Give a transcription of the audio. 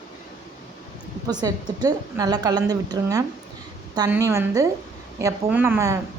உப்பு சேர்த்துட்டு நல்லா கலந்து விட்டுருங்க. தண்ணி வந்து எப்போவும் நம்ம.